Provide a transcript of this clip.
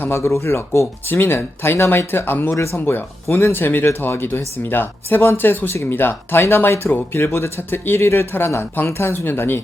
자막으로 흘렀고 지민은 다이너마이트 안무를 선보여 보는 재미를 더하기도 했습니다. 세 번째 소식입니다. 다이너마이트로 빌보드 차트 1위를 탈환한 방탄소년단이